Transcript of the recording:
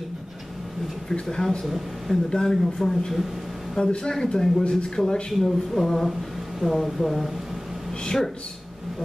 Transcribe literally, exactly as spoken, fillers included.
Fixed the house up, and the dining room furniture. Uh, the second thing was his collection of, uh, of uh, shirts.